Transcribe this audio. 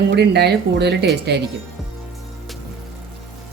കൂടി ഉണ്ടായാൽ കൂടുതൽ ടേസ്റ്റ് ആയിരിക്കും.